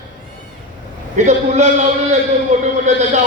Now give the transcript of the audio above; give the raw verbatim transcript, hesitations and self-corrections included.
इथं कूलर लावलेले आहेत दोन मोठे मोठे, त्याच्या.